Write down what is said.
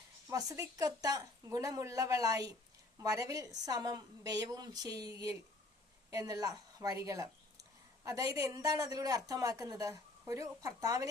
വസതിക്കൊത്ത ഗുണമുള്ളവളായി വരവിൽ സമം വ്യയവും ചെയ്യുകിൽ എന്നുള്ള വരികൾ. അതായത് എന്താണ് അതിലൂടെ അർത്ഥമാക്കുന്നത്? ഒരു ഭർത്താവിനെ